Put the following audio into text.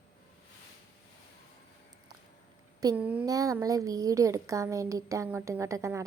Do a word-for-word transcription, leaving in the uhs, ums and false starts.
പിന്നെ നമ്മൾ വീഡിയോ എടുക്കാൻ വേണ്ടിയിട്ട് അങ്ങോട്ടും ഇങ്ങോട്ടൊക്കെ നട.